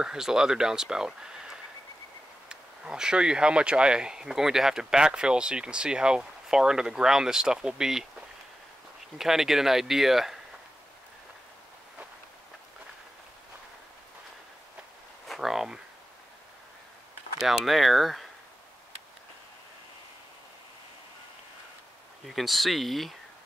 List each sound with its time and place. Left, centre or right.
0.0 s speech: centre
9.2 s speech: centre
15.2 s a sound: centre
17.4 s speech: centre
22.2 s speech: centre